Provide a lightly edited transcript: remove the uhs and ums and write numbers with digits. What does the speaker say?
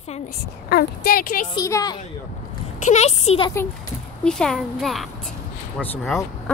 Found this. Dad, can I see that? Can I see that thing? We found that. Want some help?